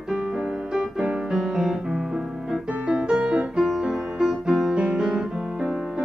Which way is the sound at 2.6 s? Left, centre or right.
Right.